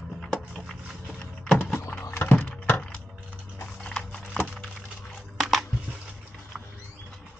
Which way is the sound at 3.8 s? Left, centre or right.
Centre.